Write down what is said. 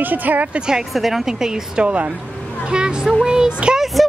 You should tear up the tags so they don't think that you stole them. Castaways. Castaways!